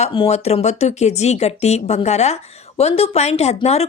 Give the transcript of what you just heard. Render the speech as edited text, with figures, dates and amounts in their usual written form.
39 KG ಗಟ್ಟಿ ಬಂಗಾರ, 1.16.